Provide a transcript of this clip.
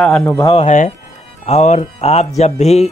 अनुभव है। और आप जब भी